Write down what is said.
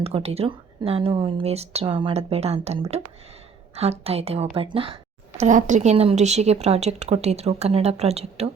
ಕೊಟ್ಟಿದ್ರು. ನಾನು ವೇಸ್ಟ್ ಮಾಡೋದು ಬೇಡ ಅಂತ ಅಂದ್ಬಿಟ್ಟು ಹಾಕ್ತಾಯಿದ್ದೆ ಒಬ್ಬಟ್ಟನ್ನ. ರಾತ್ರಿಗೆ ನಮ್ಮ ರಿಷಿಗೆ ಪ್ರಾಜೆಕ್ಟ್ ಕೊಟ್ಟಿದ್ದರು, ಕನ್ನಡ ಪ್ರಾಜೆಕ್ಟು.